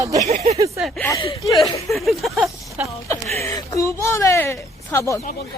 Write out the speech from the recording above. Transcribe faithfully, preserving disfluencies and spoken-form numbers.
둘, 셋. 아, 구 번에 사 번.